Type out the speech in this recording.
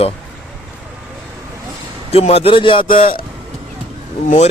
എനിക്ക് മധുരമില്ലാത്ത മോര്.